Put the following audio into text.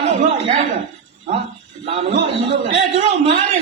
တို့အရင်လုပ်တယ်။ ဟာ လာမလို့ အရင်လုပ်တယ်။ သူတို့မားတယ်။